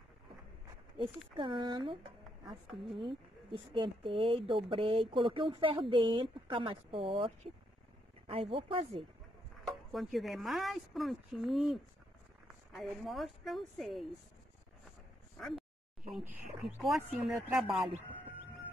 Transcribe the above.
Esses canos, assim, esquentei, dobrei, coloquei um ferro dentro pra ficar mais forte. Aí vou fazer. Quando tiver mais prontinho, aí eu mostro pra vocês. Agora, gente, ficou assim o meu trabalho.